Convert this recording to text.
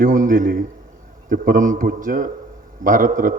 लिहून दिली ते परमपूज्य भारतरत्न.